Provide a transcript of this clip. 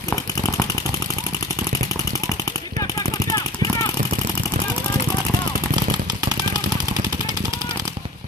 Get that back up down. Get him out. Get that back up down.